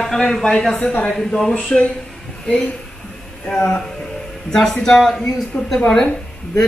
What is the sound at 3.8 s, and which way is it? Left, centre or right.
Music, centre.